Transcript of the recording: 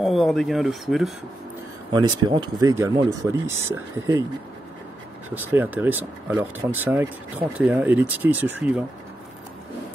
On va avoir des gains le fou et le feu. En espérant trouver également le x10. Hey, hey. Ce serait intéressant. Alors 35, 31, et les tickets ils se suivent. Hein.